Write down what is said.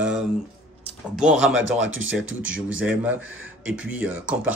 Bon ramadan à tous et à toutes, je vous aime. Et puis,